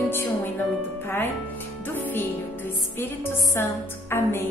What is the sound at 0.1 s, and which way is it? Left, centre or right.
Music, left.